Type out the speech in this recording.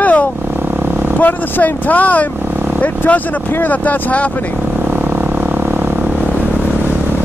But at the same time, it doesn't appear that that's happening.